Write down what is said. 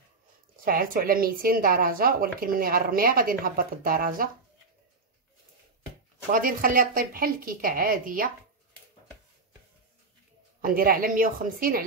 شعلته على 200 درجه، ولكن ملي غنرميها غادي نهبط الدرجة وغادي نخليها طيب بحال الكيكه عادية. غنديرها على 150.